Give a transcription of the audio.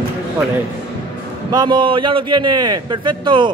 Ole. ¡Vamos! ¡Ya lo tiene! ¡Perfecto!